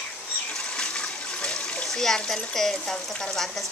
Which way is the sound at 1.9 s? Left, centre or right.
Centre.